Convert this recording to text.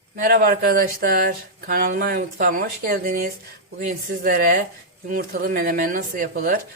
Merhaba arkadaşlar, kanalıma ve mutfağıma hoş geldiniz. Bugün sizlere yumurtalı menemen nasıl yapılır?